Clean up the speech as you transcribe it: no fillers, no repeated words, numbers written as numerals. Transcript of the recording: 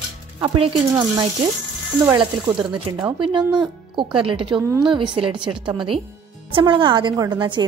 അപ്പോഴേക്കും ഇത് നന്നായിട്ട് ഒന്ന് വെള്ളത്തിൽ കുതിർന്നിട്ടുണ്ടാവും. പിന്നെ ഒന്ന് കുക്കറിലിട്ടിട്ട് ഒന്ന് വിസിലടിച്ചെടുത്താൽ മതി. പച്ചമുളക് ആദ്യം കൊണ്ടുവന്നാൽ.